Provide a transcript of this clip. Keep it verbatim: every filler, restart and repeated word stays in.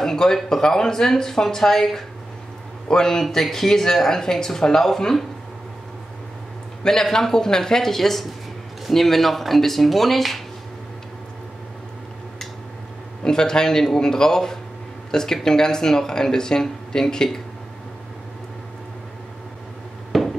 Goldbraun sind vom Teig und der Käse anfängt zu verlaufen. Wenn der Flammkuchen dann fertig ist, nehmen wir noch ein bisschen Honig und verteilen den oben drauf. Das gibt dem Ganzen noch ein bisschen den Kick.